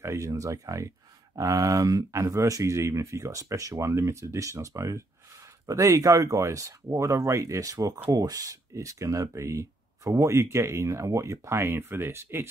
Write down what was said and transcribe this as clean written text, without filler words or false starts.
Occasions, okay. Anniversaries even, if you've got a special one, limited edition, I suppose. But there you go, guys. What would I rate this? Well, of course, it's going to be, for what you're getting and what you're paying for this, it's